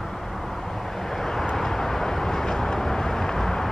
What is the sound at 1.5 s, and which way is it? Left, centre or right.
Vehicle, centre.